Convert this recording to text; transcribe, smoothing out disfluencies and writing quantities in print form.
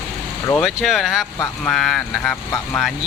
Low pressure นะครับประมาณนะครับประมาณ